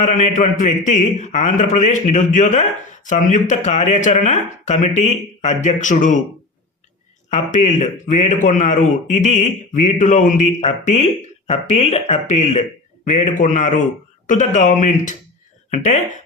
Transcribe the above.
అనేటువంటి వ్యక్తి ఆంధ్రప్రదేశ్ నిరుద్యోగ సంయుక్త కార్యాచరణ కమిటీ అధ్యక్షుడు. అప్పీల్డ్, వేడుకొన్నారు. ఇది వీటిలో ఉంది. Appeal, appealed, appealed, వేడుకొన్నారు. To the government అంటే.